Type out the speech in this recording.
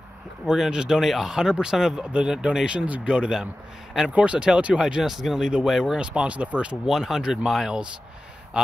We're going to just donate 100% of the donations go to them. And of course, A Tale of Two Hygienists is going to lead the way. We're going to sponsor the first 100 miles.